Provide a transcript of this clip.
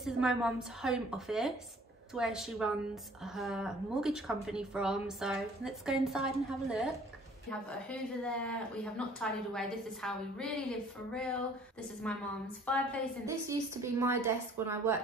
This is my mum's home office. It's where she runs her mortgage company from. So let's go inside and have a look. We have a hoover there. We have not tidied away. This is how we really live for real. This is my mum's fireplace, and this used to be my desk when I worked.